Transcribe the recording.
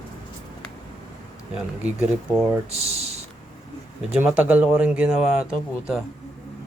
Yan, gig reports. Medyo matagal ko rin ginawa to, puta.